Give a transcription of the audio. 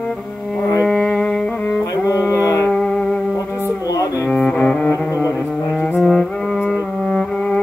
All right. I'll do some lobbying for, I don't know what his budget's like, but it's like.